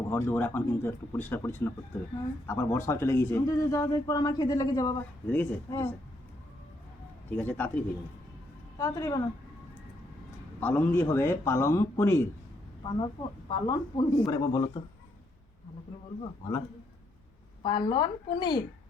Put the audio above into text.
ঘর দুয়ার এখন কিন্তু একটু পরিষ্কার পরিচ্ছন্ন করতে হবে। তারপর বর্ষাও চলে গিয়েছে। পর আমার খেতে লেগে যাবে বাবা। লেগে গেছে? হ্যাঁ। আচ্ছা। ঠিক আছে, তাড়াতাড়ি হয়ে যাবে। তাড়াতাড়ি বানা। পালং দিয়ে হবে পালং পনির। পালন পনির। একবার বলো তো। ভালো করে বলবো? বলো। পালন পনির।